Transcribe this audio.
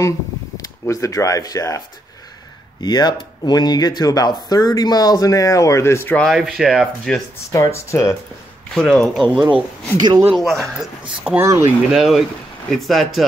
Was the Driveshaft. Yep, when you get to about 30 miles an hour, this drive shaft just starts to put a little, get a little squirrely, you know. It's that